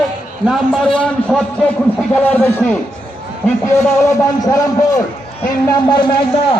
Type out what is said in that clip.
Number 1 সবচেয়ে কুস্তি খেলোয়াড় বেশি, দ্বিতীয়টা হলো বাঞ্ছারামপুর, 3 নাম্বার মেঘনা।